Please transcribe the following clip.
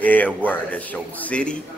Everywhere. That's your city.